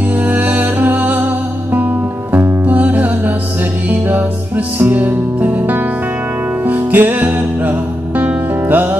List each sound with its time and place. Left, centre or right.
0.3 s music: right
2.7 s music: right
4.7 s music: right